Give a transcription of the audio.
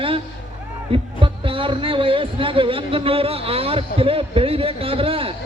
26ನೇ ವಯಸ್ಸಿನಾಗ 106 kilo ಬೆಳಿಬೇಕಾದ್ರ.